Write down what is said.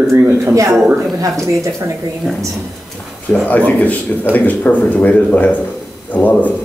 Agreement come forward. Yeah, it would have to be a different agreement. Yeah, I think it's perfect the way it is, but I have a lot of